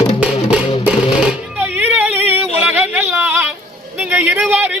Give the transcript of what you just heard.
இந்த ஈரேழு உலகம் எல்லாம் நீங்க இருவாரி.